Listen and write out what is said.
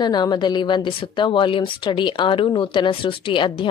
ನಾಮದಲ್ಲಿ ವಂದಿಸುತ್ತಾ volume study 6 ನೂತನ ಸೃಷ್ಟಿ ಅಧ್ಯಾಯ.